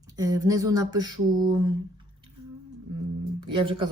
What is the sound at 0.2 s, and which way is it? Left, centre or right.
Speech, centre.